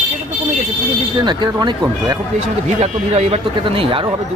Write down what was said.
ক্রেতা তো কমে গেছে পুজোর দিক দিয়ে না, ক্রেতা তো অনেক কমতো। এখন তো এই সময় ভিড়, এত ভিড় হয়, এবার তো ক্রেতা নেই, আরও হবে।